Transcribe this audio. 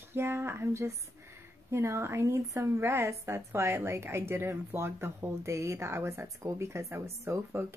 Yeah, I'm just, you know, I need some rest. That's why like I didn't vlog the whole day that I was at school because I was so focused.